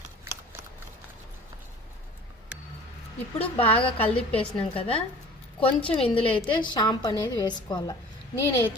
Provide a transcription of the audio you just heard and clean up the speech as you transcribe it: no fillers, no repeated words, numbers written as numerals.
ఇప్పుడు బాగా కలిపేసినాం కదా, కొంచెం ఇందులో అయితే షాంపూ అనేది వేసుకోవాలి. నేనైతే.